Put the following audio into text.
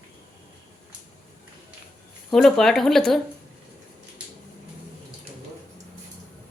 হলো পড়াটা, হলো তোর?